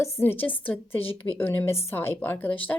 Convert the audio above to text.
Sizin için stratejik bir öneme sahip arkadaşlar.